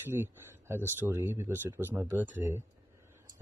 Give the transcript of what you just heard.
Actually has a story because it was my birthday.